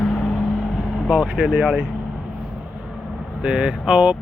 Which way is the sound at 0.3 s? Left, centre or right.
Centre.